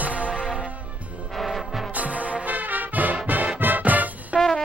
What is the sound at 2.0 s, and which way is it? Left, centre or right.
Music, right.